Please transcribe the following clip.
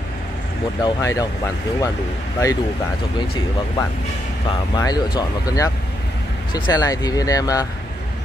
Một đầu hai đầu, bản thiếu bản đủ, đầy đủ cả cho quý anh chị và các bạn thoải mái lựa chọn và cân nhắc. Chiếc xe này thì bên em.